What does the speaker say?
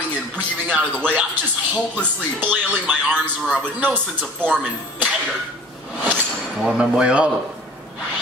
And weaving out of the way. I'm just hopelessly flailing my arms around with no sense of form and pattern. Ua me moe au.